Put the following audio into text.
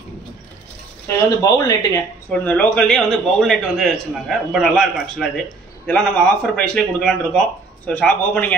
So இது வந்து Pavul நெட்டுங்க. So இந்த லோக்கல்லேயே வந்து பவுல் நெட் வந்து வச்சுருந்தாங்க. ரொம்ப நல்லா இருக்கும் ஆக்சுவலாக இது. இதெல்லாம் நம்ம ஆஃபர் ப்ரைஸ்லேயே கொடுக்கலான்னு இருக்கோம். So shop opening.